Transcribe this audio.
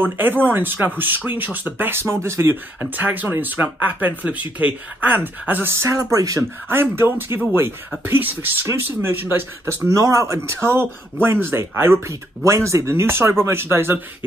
And everyone on Instagram who screenshots the best moment of this video and tags me on Instagram @benphillipsuk. And as a celebration, I am going to give away a piece of exclusive merchandise that's not out until Wednesday. I repeat, Wednesday, the new Sorry Bro merchandise.